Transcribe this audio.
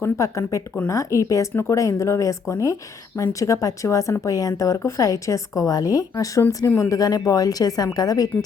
పక్కన పెట్టుకున్న ఈ పేస్ట్ను కూడా ఇందులో వేసుకొని మంచిగా పచ్చివాసన పోయేంత వరకు ఫ్రై చేసుకోవాలి. మష్రూమ్స్ని ముందుగానే బాయిల్ చేసాం కదా, వీటిని.